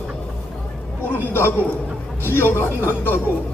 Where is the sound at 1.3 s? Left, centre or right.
Left.